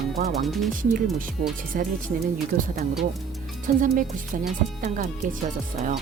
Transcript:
왕과 왕비의 신위를 모시고 제사를 지내는 유교사당으로 1394년 사직당과 함께 지어졌어요.